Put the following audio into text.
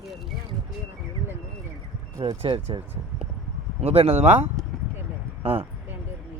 சரி சரி சரி சரி. உங்கள் பேர் என்னதுமா? ஆ. என் பேர்.